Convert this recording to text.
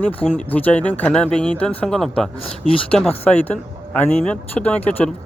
부자이든 가난뱅이든 상관없다. 유식한 박사이든 아니면 초등학교 졸업.